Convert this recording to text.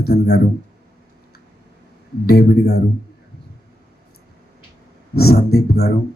గారు, డేవిడ్ గారు, సందీప్ గారు.